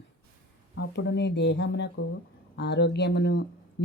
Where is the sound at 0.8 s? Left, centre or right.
Left.